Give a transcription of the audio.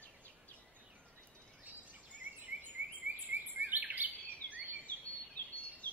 (no speech)